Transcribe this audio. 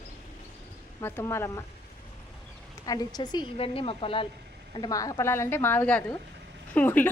మా తుమ్మాలమ్మ. అండ్ ఇచ్చేసి ఇవన్నీ మా పొలాలు. అంటే మా పొలాలు అంటే మావి కాదు, ఊళ్ళో.